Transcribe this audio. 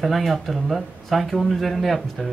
Falan yaptırırlar. Sanki onun üzerinde yapmışlar.